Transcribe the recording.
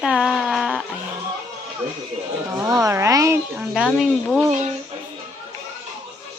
Ayan. Alright. Ang daming book.